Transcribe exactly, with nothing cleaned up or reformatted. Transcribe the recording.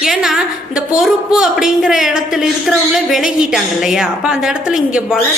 ஏன்னா இந்த பொறுப்பு அப்படிங்கிற இடத்துல இருக்கிறவங்களே விலகிட்டாங்க இல்லையா? அப்போ அந்த இடத்துல இங்கே வளர்.